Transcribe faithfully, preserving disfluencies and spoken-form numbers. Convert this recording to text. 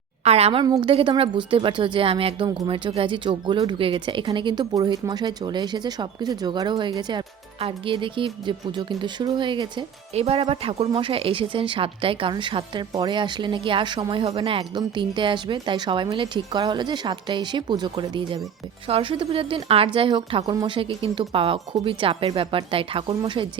আর আমার মুখ দেখে তোমরা বুঝতে পারছো যে আমি একদম ঘুমের চোখে আছি, চোখগুলোও ঢুকে গেছে। এখানে কিন্তু পুরোহিত মশাই চলে এসেছে, সব কিছু জোগাড়ও হয়ে গেছে। আর আর গিয়ে দেখি যে পুজো কিন্তু শুরু হয়ে গেছে। এবার আবার ঠাকুর মশাই এসেছেন সাতটায়, কারণ সাতটার পরে আসলে নাকি আর সময় হবে না, একদম তিনটায় আসবে। তাই সবাই মিলে ঠিক করা হলো যে সাতটায় এসে পুজো করে দিয়ে যাবে। সরস্বতী পূজার দিন আর যাই হোক ঠাকুর মশাইকে কিন্তু পাওয়া খুবই চাপের ব্যাপার, তাই ঠাকুর মশাই।